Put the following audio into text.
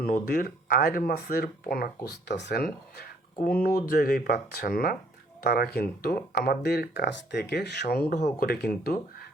নদীর আইড় মাছের পোনা খুঁজতেছেন, কোনো জায়গায় পাচ্ছেন না, তারা কিন্তু আমাদের কাছ থেকে সংগ্রহ করে কিন্তু।